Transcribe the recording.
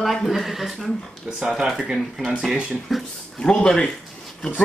I like the look of this one. The South African pronunciation. Strawberry.